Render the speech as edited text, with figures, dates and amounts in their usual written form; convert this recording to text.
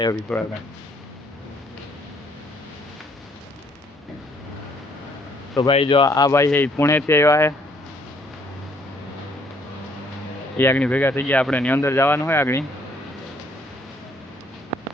થોડા. તો ભાઈ જો આ ભાઈ છે એ પુણેથી આવ્યા છે, એ આગળ ભેગા થઈ ગયા. આપણે એની અંદર જવાનું હોય આગળ.